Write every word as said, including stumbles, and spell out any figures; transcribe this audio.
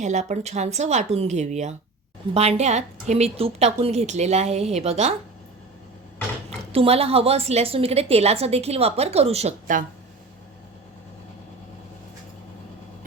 ह्याला आपण छानसं वाटून घेऊया. भांड्यात हे मी तूप टाकून घेतलेलं आहे, हे बघा. तुम्हाला हवं असल्यास तुम्ही इकडे तेलाचा देखील वापर करू शकता.